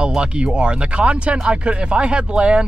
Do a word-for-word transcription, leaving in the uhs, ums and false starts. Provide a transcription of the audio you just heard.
How lucky you are. And the content I could, if I had land